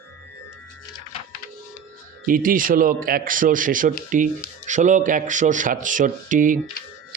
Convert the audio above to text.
ইতি শ্লোক 166, শ্লোক 167।